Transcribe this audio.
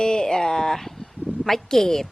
ไม้เกต